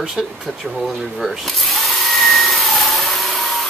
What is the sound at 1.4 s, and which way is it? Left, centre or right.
Vacuum cleaner, centre.